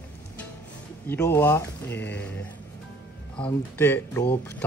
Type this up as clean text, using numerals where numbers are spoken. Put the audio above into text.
色は、アンテロープ。